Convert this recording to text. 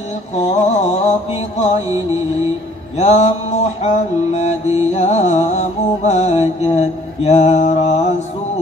الخافقين يا محمد يا ممجد يا رسول.